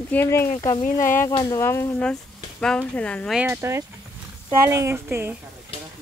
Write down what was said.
Siempre en el camino allá cuando vamos en la nueva, todo eso, salen.